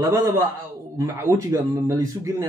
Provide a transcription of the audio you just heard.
Labadaba wejiga ma laysu gelinaya?